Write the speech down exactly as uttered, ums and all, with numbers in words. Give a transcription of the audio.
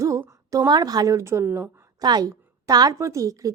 তোমার ভালোর জন্য, তাই তার প্রতি।